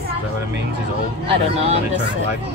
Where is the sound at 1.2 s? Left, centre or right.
Centre.